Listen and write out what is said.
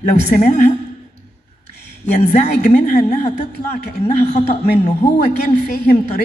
لو سمعها ينزعج منها انها تطلع كأنها خطأ منه. هو كان فاهم طريقة.